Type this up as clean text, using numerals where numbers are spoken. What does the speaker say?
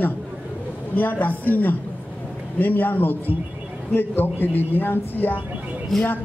Míaɖe asi nya ne míanɔ du ne dɔ ke le mía ŋutia mía.